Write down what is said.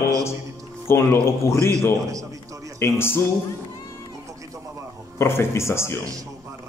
Con lo ocurrido en su profetización.